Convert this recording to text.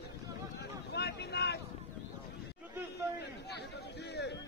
Что ты стоишь?